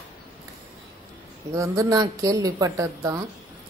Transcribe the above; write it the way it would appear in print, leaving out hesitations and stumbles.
இது வந்து நான் கேள்விப்பட்டது தான்.